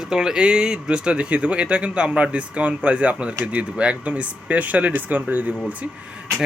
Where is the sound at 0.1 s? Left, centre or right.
Centre; by 5.7 s right.